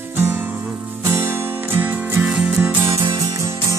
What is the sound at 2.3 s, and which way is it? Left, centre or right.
Music, centre.